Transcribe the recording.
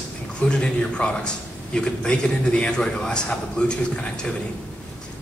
Include it into your products. You could bake it into the Android OS, have the Bluetooth connectivity.